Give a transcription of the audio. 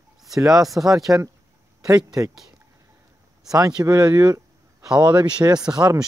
Silahı sıkarken tek tek sanki böyle diyor havada bir şeye sıkarmış.